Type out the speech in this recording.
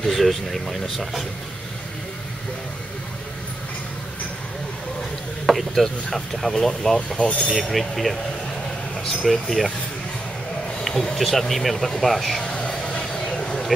Deserves an A- actually. It doesn't have to have a lot of alcohol to be a great beer. That's a great beer. Oh, just had an email about the bash.